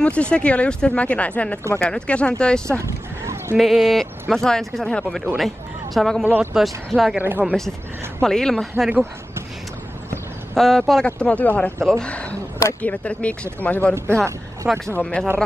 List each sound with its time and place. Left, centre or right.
0.0 s speech: centre
2.8 s a sound: right
3.5 s speech: centre
7.2 s speech: right
8.2 s speech: centre
10.5 s speech: centre
11.1 s speech: centre
14.7 s speech: centre
15.0 s speech: centre